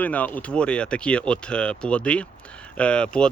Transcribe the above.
Утворює такі от плоди.